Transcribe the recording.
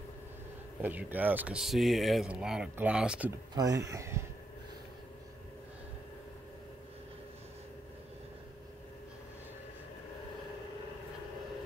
As you guys can see, it adds a lot of gloss to the paint.